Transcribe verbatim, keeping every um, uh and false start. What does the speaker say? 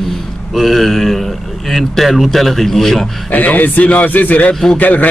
euh, une telle ou telle religion. Oui. Et, donc, et sinon, ce serait pour quelle